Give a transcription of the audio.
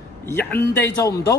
人哋做唔到。